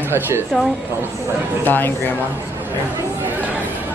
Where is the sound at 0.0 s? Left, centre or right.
Right.